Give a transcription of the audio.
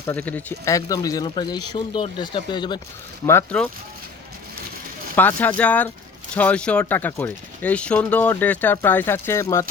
আপনাদেরকে দিচ্ছি একদম রিজনেবল প্রাইস। এই সুন্দর ড্রেসটা পেয়ে যাবেন মাত্র 5600 টাকা করে। এই সুন্দর ড্রেসটার প্রাইস থাকছে মাত্র।